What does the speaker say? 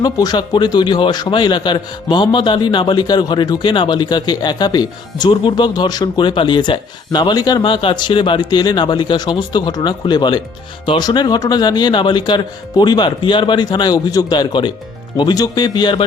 পোশাক পরে তৈরি হওয়ার সময় এলাকার মোহাম্মদ আলী নাবালিকার ঘরে ঢুকে নাবালিকাকে একা পেয়ে জোরপূর্বক ধর্ষণ করে পালিয়ে যায়। নাবালিকার মা কাজ সেরে বাড়িতে এলে নাবালিকা সমস্ত ঘটনা খুলে বলে। ধর্ষণের ঘটনা জানিয়ে নাবালিকার পরিবার পিয়ারবাড়ি থানায় অভিযোগ দায়ের করে। অভিযোগ পেয়ে পিয়ারবাড়ি।